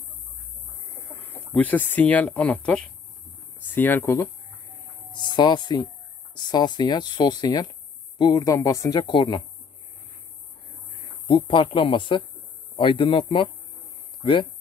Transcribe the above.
Bu ise sinyal anahtar. Sinyal kolu. Sağ sinyal, sol sinyal. Buradan basınca korna. Bu park lambası, aydınlatma ve